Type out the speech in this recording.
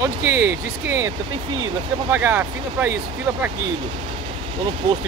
Pão de queijo, esquenta, tem fila, fila pra pagar, fila pra isso, fila pra aquilo. Tô no posto.